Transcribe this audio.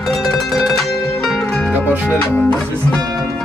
Ja, aber schneller halt.